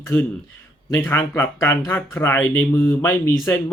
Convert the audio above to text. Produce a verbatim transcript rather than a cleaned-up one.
ขึ้น ในทางกลับกันถ้าใครในมือไม่มีเส้น